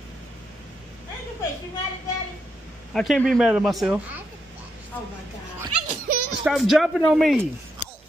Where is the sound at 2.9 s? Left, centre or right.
Centre.